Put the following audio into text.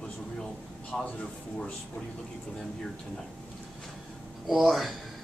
Was a real positive force. What are you looking for them here tonight? Well,